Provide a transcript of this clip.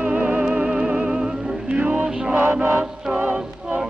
Już na nas czas.